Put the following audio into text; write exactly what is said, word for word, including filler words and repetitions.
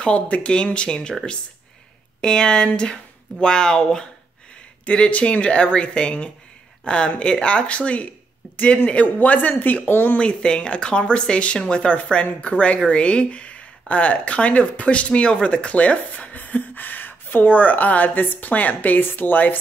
Called The Game Changers. And wow, did it change everything. Um, it actually didn't, it wasn't the only thing. A conversation with our friend Gregory uh, kind of pushed me over the cliff for uh, this plant-based lifestyle.